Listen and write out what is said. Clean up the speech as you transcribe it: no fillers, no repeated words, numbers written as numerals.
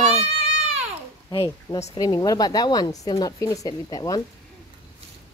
Hey, no screaming. What about that one? Still not finished yet with that one.